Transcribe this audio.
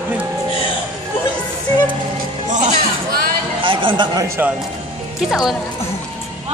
Eye contact version. Kita una.